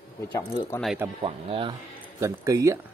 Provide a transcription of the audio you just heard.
Về trọng lượng con này tầm khoảng gần ký.